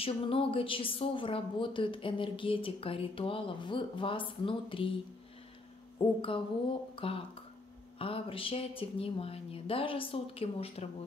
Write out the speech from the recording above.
Еще много часов работает энергетика ритуала в вас внутри. У кого как. А обращайте внимание, даже сутки может работать.